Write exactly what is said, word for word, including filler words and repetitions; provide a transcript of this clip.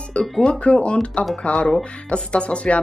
Gurke und Avocado. Das ist das, was wir